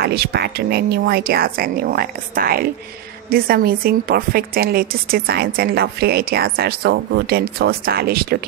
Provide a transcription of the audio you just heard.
Stylish pattern and new ideas and new style. These amazing, perfect and latest designs and lovely ideas are so good and so stylish looking.